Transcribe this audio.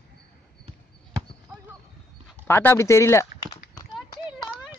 பார்த்தா அப்படி தெரியல.